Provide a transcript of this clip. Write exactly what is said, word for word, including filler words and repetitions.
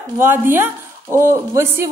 वादियां और वसी।